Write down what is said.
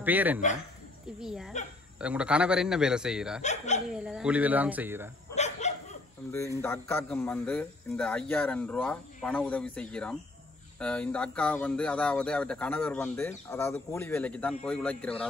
பேர் என்ன? திவ்யா. உங்களோட கணவர் என்ன வேலை செய்கிறார்? கூலி வேலை தான். கூலி வேலை தான் செய்கிறார். வந்து இந்த அக்காக்கும் வந்து இந்த 5000 ரூபா பண உதவி செய்கிறோம். இந்த அக்கா வந்து அதாவது அவர்கிட்ட கணவர் வந்து அதாவது கூலி வேலைக்கு தான் போய் உழைக்கிறவர்.